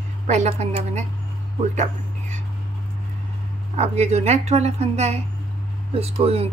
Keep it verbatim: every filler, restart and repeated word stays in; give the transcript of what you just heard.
पहला फंदा मैंने उल्टा बुन लिया। अब ये जो नेक्स्ट वाला फंदा है उसको यूं।